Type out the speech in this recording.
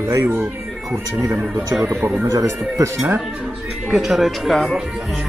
Oleju, kurczę, nie wiem do czego to porównać, ale jest to pyszne. Pieczareczka.